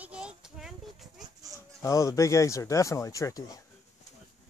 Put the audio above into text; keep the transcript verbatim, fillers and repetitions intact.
Big egg can be tricky. Oh, the big eggs are definitely tricky.